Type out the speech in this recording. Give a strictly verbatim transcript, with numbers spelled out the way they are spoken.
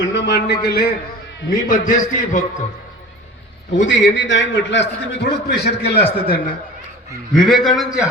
म्हणणं मान्य केले. मी मध्यस्थी आहे फक्त. उद्या यांनी नाही म्हटलं असतं तर मी थोडंच प्रेशर केलं असतं त्यांना. विवेकानंद जे.